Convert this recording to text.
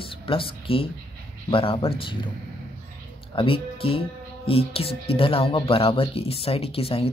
Plus के बराबर 0। अभी के ये 21 इधर लाऊंगा बराबर के इस साइड 21 आएंगे।